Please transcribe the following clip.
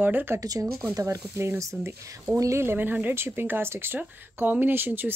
Border, కట్టు చెంగు కొంతవరకు ప్లేన్ వస్తుంది. Only 1100, shipping cost extra. Combination చూసి.